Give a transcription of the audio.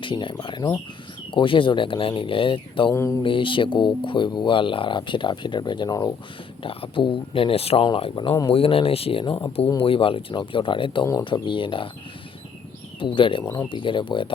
ထိနိုင်ပါတယ်နော်။98ဆိုတဲ့ဂဏန်းတွေလည်း3 4 8 9ခွေဘူးကလာတာဖြစ်တဲ့အတွက်ကျွန်တော်တို့ဒါအပူနည်းနည်း strong လာပြီပေါ့နော်။မွေးဂဏန်းလည်းရှိရနော်။အပူမွေးပါလို့ကျွန်တော်ပြောထားတယ်။3ကုန်ထွက်ပြီးရင်ဒါပူတတ်တယ်ပေါ့နော်။ပြီးခဲ့တဲ့ပွဲ။